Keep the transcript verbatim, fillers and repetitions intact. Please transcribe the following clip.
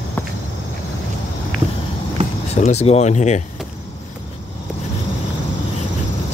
So let's go in here.